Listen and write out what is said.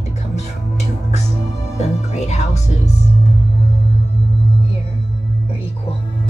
It comes from dukes and great houses. Here, we're equal.